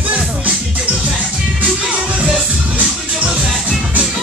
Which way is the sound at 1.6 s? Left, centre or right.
Right.